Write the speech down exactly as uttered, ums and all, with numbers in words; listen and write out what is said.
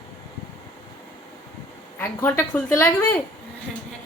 এক ঘন্টা খুলতে লাগবে।